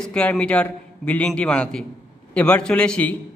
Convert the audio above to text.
Square metre বিল্ডিংটি বানাতে। এবার চলে আসি।